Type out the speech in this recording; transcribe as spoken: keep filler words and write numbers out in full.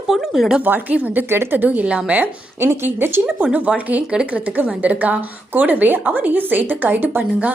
பொண்ணுங்களோட வாழ்க்கையை வந்து கெடுத்ததும் இல்லாம இன்னைக்கு இந்த சின்ன பொண்ணு வாழ்க்கையும் கெடுக்கிறதுக்கு வந்திருக்கான். கூடவே அவனையும் சேர்த்து கைது பண்ணுங்க.